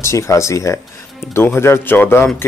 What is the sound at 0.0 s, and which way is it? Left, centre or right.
Speech, left.